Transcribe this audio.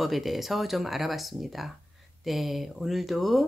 대해서 좀 알아봤습니다. 네, 오늘도.